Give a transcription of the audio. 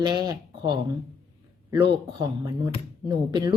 แรกของโลกของมนุษย์ หนูเป็น